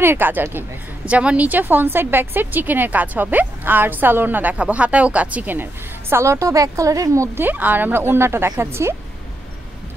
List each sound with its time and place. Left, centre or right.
0.0 s a woman's voice: right
1.0 s a woman's voice: right
7.3 s a woman's voice: right